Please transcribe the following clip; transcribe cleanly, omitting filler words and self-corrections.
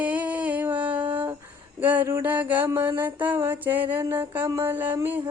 గరుడ గమన తవ చరణ కమలమిహ.